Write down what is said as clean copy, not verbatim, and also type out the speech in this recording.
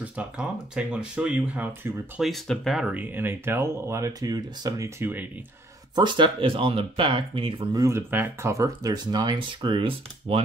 Com. Today I'm going to show you how to replace the battery in a Dell Latitude 7280. First step is on the back. We need to remove the back cover. There's 9 screws. 1,